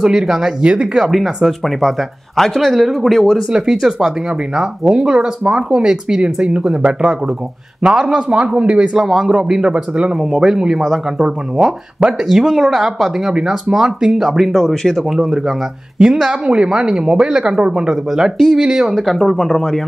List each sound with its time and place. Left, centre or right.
0.0 s speech: centre
1.0 s speech: centre
3.4 s speech: centre
9.0 s speech: centre
9.3 s speech: centre
10.2 s speech: centre
16.0 s speech: centre
19.1 s speech: centre